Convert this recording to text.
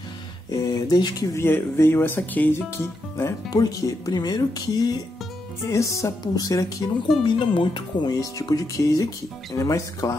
Desde que veio essa case aqui, né? Por quê? Primeiro que essa pulseira aqui não combina muito com esse tipo de case aqui. Ela é mais